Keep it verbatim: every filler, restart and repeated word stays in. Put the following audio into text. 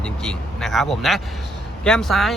จริงๆนะครับผมนะ แก้มซ้าย